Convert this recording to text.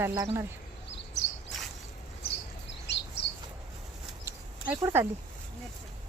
लागणार आहे. आई कुठं चालली?